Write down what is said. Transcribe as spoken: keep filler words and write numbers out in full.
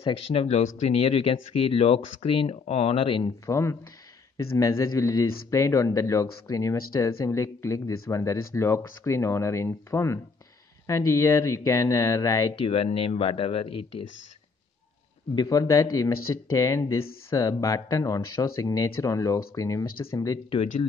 Section of lock screen. Here you can see lock screen owner info. This message will be displayed on the lock screen. You must uh, simply click this one, that is lock screen owner info, and here you can uh, write your name, whatever it is. Before that, you must turn this uh, button on, show signature on lock screen. You must simply toggle.